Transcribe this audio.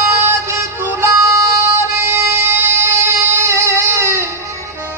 दुलारे।